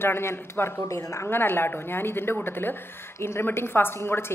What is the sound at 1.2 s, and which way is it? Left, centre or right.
A woman's voice, left.